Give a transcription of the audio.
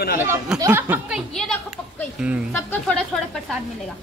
देखो पक गई, ये देखो पक गई। सबको थोड़ा थोड़ा प्रसाद मिलेगा।